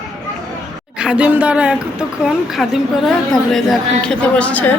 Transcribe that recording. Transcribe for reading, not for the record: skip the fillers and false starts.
খাদিম দ্বারা এতক্ষণ খাদিম করে তারপরে এখন খেতে বসছে।